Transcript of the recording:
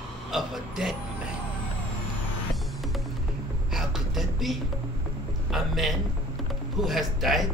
Of a dead man. How could that be? A man who has died?